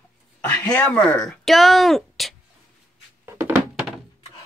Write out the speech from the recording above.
A hammer. Don't.